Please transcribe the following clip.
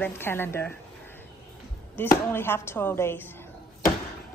Advent calendar. This only have 12 days.